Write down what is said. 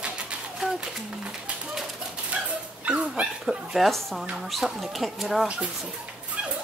Okay. We'll have to put vests on them or something they can't get off easy.